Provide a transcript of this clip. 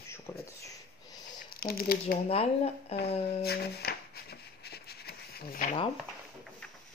Chocolat dessus. Mon bullet journal. Voilà.